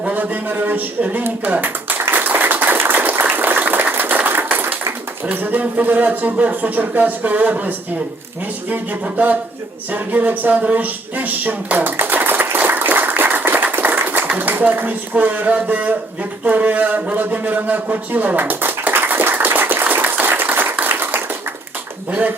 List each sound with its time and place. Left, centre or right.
0.0 s speech: right
2.0 s applause: right
3.9 s a sound: right
5.2 s speech: right
8.7 s speech: right
10.6 s a sound: right
14.3 s speech: right
20.2 s applause: right
20.8 s clapping: right